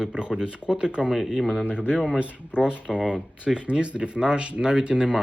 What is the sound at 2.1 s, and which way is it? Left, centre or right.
Speech, right.